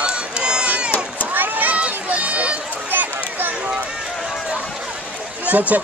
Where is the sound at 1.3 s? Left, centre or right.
Right.